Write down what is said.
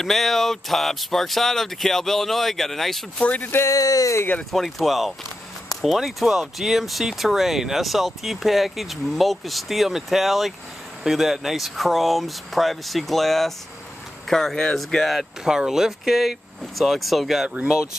Mayo, Tom Sparks Auto, DeKalb, Illinois. Got a nice one for you today. Got a 2012 GMC Terrain SLT package, mocha steel metallic. Look at that nice chromes, privacy glass. Car has got power liftgate. It's also got remote